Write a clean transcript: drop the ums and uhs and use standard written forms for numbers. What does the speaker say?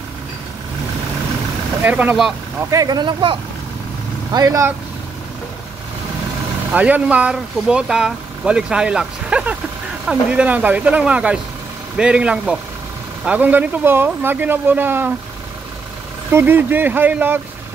Aircon na po. Okay, ganun lang po. Hilux, Yanmar, Kubota, balik sa Hilux. Andito na lang tayo. Ito lang mga guys, bearing lang po. Kung ganito po, makina po na 2DJ Hilux.